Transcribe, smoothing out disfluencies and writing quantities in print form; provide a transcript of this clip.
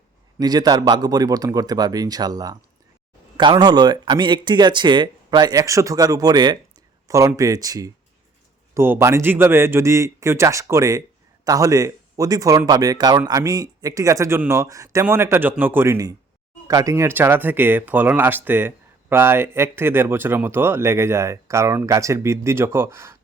নিজে তার ভাগ্য পরিবর্তন করতে পারবে ইনশাল্লাহ। কারণ হলো, আমি একটি গাছে প্রায় 100 থোকার উপরে ফলন পেয়েছি। তো বাণিজ্যিকভাবে যদি কেউ চাষ করে তাহলে অধিক ফলন পাবে, কারণ আমি একটি গাছের জন্য তেমন একটা যত্ন করিনি। কাটিংয়ের চারা থেকে ফলন আসতে প্রায় 1 থেকে 1.5 বছরের মতো লেগে যায়, কারণ গাছের বৃদ্ধি যখন